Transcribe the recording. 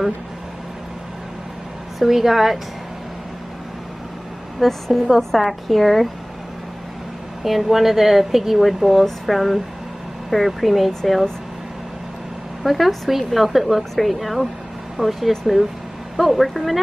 So we got the snuggle sack here and one of the piggywood bowls from her pre-made sales. Look how sweet Velvet looks right now. Oh, she just moved. Oh, we're coming